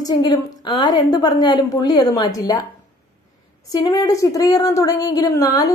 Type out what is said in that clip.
െങ്കിലും ആരെന്ത് പറഞ്ഞാലും പുള്ളി അത് മാറ്റില്ല. സിനിമയുടെ ചിത്രീകരണം തുടങ്ങിയെങ്കിലും 4